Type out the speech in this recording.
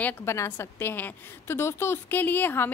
बना सकते हैं। तो दोस्तों उसके लिए हमें